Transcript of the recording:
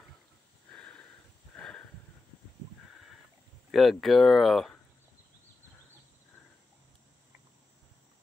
Good girl.